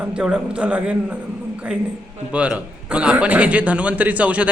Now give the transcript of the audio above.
तेवढ्यापुरता लागेल, मग काही नाही. बरं, मग आपण हे जे धन्वंतरीचं औषध.